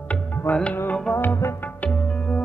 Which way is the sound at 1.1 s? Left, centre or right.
Left.